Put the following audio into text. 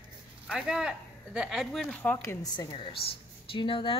I got the Edwin Hawkins Singers. Do you know them?